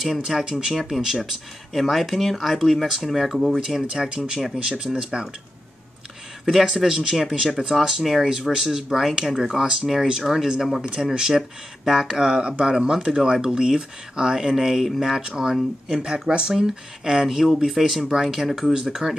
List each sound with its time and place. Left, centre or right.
0.0 s speech: centre
1.7 s speech: centre
6.7 s speech: centre
11.9 s speech: centre
12.2 s speech: right
16.1 s speech: right